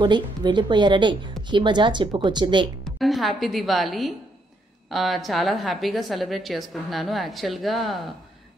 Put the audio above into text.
వెళ్ళిపోయారని హిమజ చెప్పుకొచ్చింది. హ్యాపీ దివాలి. చాలా హ్యాపీగా సెలబ్రేట్ చేసుకుంటున్నాను. యాక్చువల్గా.